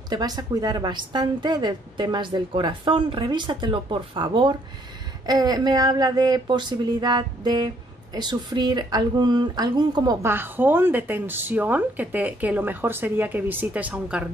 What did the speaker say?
Te vas a cuidar bastante de temas del corazón, revísatelo por favor. Me habla de posibilidad de sufrir algún como bajón de tensión, que lo mejor sería que visites a un